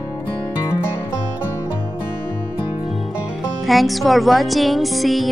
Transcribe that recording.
Thanks for watching. See.